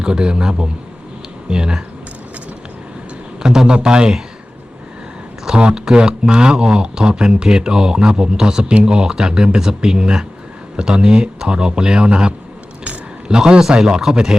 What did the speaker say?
กว่าเดิมนะครับผม เนี่ยนะ ขั้นตอนต่อไป ถอดเกือกม้าออกถอดแผ่นเพจออกนะผมถอดสปริงออกจากเดิมเป็นสปริงนะแต่ตอนนี้ถอดออกไปแล้วนะครับ เราก็จะใส่หลอดเข้าไปแท